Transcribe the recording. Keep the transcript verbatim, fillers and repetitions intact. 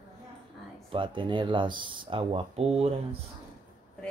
Ay, sí. Para tener las aguas puras.